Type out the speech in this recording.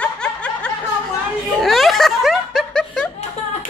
How are you?